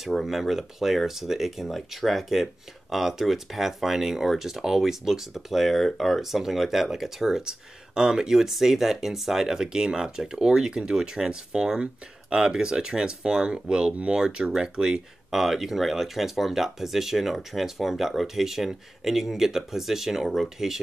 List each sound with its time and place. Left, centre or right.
0.3 s speech: centre
15.3 s speech: centre